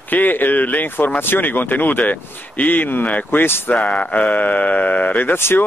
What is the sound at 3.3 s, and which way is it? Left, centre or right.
Speech, left.